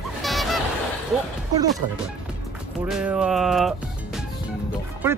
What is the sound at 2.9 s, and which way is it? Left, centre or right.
Speech, centre.